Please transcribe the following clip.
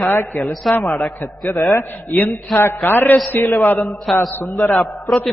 ಕೆಲಸ ಮಾಡಕ್ ಹತ್ಯದ. ಇಂಥ ಕಾರ್ಯಶೀಲವಾದಂಥ ಸುಂದರ ಅಪ್ರತಿಮ.